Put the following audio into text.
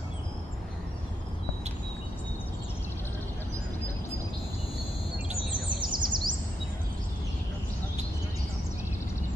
(no speech)